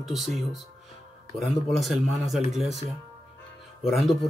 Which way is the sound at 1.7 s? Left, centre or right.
Centre.